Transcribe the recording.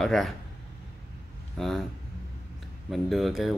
Ra. Đó. Mình đưa cái.